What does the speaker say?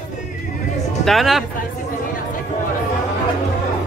Dana?